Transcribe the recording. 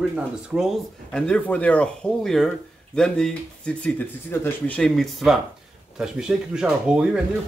Written on the scrolls, and therefore they are holier than the tzitzit. The tzitzit are tashmishei mitzvah. Tashmishei kedusha are holier, and therefore